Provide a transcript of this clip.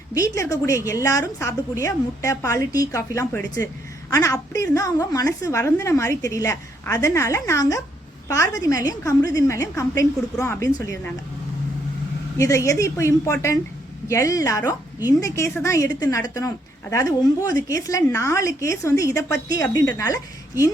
வீட்டில் இருக்கக்கூடிய எல்லாரும் சாப்பிடக்கூடிய முட்டை, பால், டீ, காஃபிலாம் போயிடுச்சு. ஆனால் அப்படி இருந்தால் அவங்க மனசு வருந்தின மாதிரி தெரியல. அதனால நாங்கள் பார்வதி மேலேயும் கம்ருதீன் மேலேயும் கம்ப்ளைண்ட் கொடுக்குறோம் அப்படின்னு சொல்லியிருந்தாங்க. இதில் எது இப்போ இம்பார்ட்டன்ட்? எல்லாரும் இந்த கேஸை தான் எடுத்து நடத்தணும். அதாவது 9 கேஸில் 4 கேஸ் வந்து இதை பற்றி அப்படின்றதுனால.